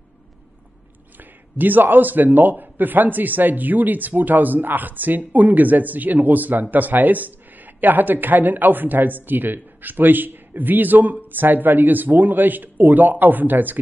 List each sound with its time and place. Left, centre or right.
1.1 s a man's voice: right